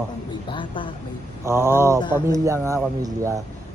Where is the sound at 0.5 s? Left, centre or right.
Centre.